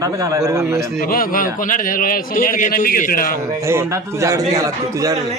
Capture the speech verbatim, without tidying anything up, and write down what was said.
बरोबर व्यवस्थित. कोणाकडे सोन्याकडे मी घेतो. तुझ्याकडे घ्यायला लागतो, तुझ्याकडे.